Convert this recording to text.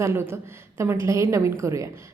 झालं होतं, तर म्हटलं हे नवीन करूया.